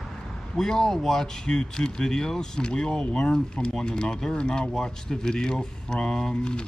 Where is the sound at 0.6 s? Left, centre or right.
Centre.